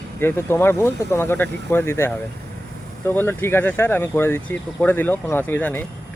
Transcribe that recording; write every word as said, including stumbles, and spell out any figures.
যেহেতু তোমার ভুল, তো তোমাকে ওটা ঠিক করে দিতে হবে। তো বললো ঠিক আছে স্যার, আমি করে দিচ্ছি। তো করে দিল, কোনো অসুবিধা নেই।